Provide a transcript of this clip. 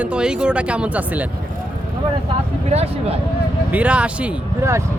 তো এই গরুটা কেমন চাচ্ছিলেন? 82 ভাই। 82। 82।